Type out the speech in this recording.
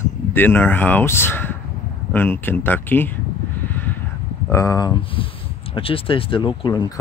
Dinner House în Kentucky. Acesta este locul în